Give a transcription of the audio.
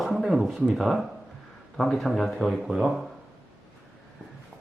상당히 높습니다. 또 환기창 잘 되어 있고요.